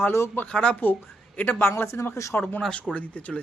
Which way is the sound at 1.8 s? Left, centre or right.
Left.